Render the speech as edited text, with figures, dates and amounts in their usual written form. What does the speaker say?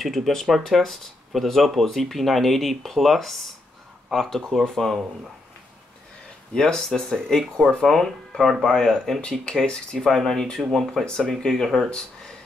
AnTuTu benchmark test for the Zopo ZP980 Plus octa-core phone. Yes, that's the 8-core phone powered by a MTK 6592 1.7 gigahertz.